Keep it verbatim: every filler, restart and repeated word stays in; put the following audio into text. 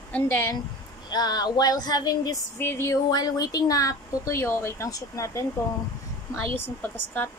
And then, uh, while having this video, while waiting na tutuyo, wait lang, check natin kung maayos yung pagka-cut.